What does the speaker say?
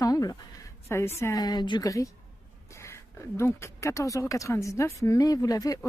Rectangle, c'est du gris. Donc 14,99 €, mais vous l'avez.